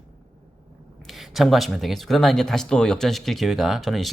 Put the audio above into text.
참고하시면 되겠죠. 그러나 이제 다시 또 역전시킬 기회가 저는 있을